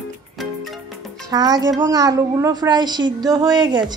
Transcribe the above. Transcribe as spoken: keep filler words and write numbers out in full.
শাক এবং আলুগুলো প্রায় সিদ্ধ হয়ে গেছে।